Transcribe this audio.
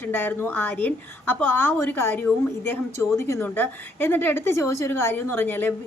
ഉണ്ടായിരുന്നു ആര്യൻ. അപ്പോൾ ആ ഒരു കാര്യവും ഇദ്ദേഹം ചോദിക്കുന്നുണ്ട്. എന്നിട്ട് എടുത്ത് ചോദിച്ചൊരു കാര്യം എന്ന് പറഞ്ഞാൽ,